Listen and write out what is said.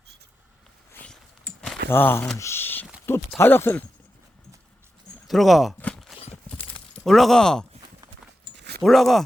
야, 씨, 또 사작살 들어가. 올라가. 올라가.